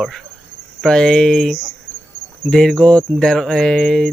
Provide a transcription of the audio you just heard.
Prai dirgho